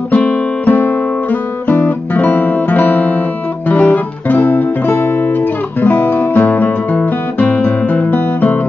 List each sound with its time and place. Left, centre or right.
0.1 s music: left
1.7 s guitar: left
3.6 s music: left